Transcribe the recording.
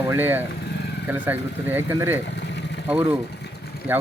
ಒಳ್ಳೆಯ ಕೆಲಸ ಆಗಿರುತ್ತದೆ. ಯಾಕೆಂದರೆ ಅವರು.